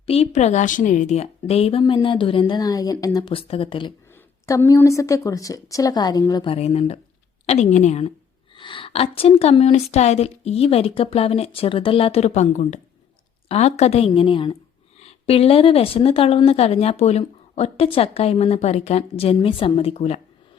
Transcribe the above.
P. Prakashan എഴുതിയ ദൈവം എന്ന ദുരന്തനായകൻ എന്ന പുസ്തകത്തിൽ കമ്മ്യൂണിസത്തെക്കുറിച്ച് ചില കാര്യങ്ങൾ പറയുന്നുണ്ട്. അതിങ്ങനെയാണ്. അച്ഛൻ കമ്മ്യൂണിസ്റ്റായതിൽ ഈ വരിക്കപ്ലാവിന് ചെറുതല്ലാത്തൊരു പങ്കുണ്ട്. ആ കഥ ഇങ്ങനെയാണ്. പിള്ളേർ വിശന്ന് തളർന്ന് കരഞ്ഞാൽ പോലും ഒറ്റ ചക്കായ്മെന്ന് പറിക്കാൻ ജന്മി സമ്മതിക്കൂല.